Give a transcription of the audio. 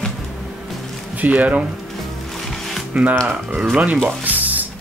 Vieram na Running Box.